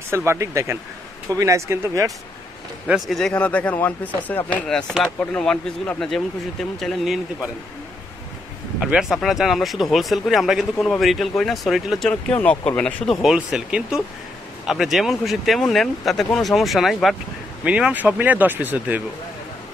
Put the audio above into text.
Tassel batik দেখেন, খুবই nice কিন্তু ভিউয়ার্স। ভিউয়ার্স, এই যে এখানে দেখেন ওয়ান পিস আছে, আপনার স্ল্যাব কটনের ওয়ান পিসগুলো আপনার যেমন খুশি তেমন চাইলে নিয়ে নিতে পারেন। আর ভিউয়ার্স, আপনারা জানেন আমরা শুধু হোলসেল করি, আমরা কিন্তু কোনোভাবে রিটেল করি না। সো রিটেলের জন্য কেউ নক করবে না, শুধু হোলসেল। কিন্তু আপনি যেমন খুশি তেমন নেন, তাতে কোনো সমস্যা নাই, বাট মিনিমাম সব মিলিয়ে 10 পিস হতে হইব।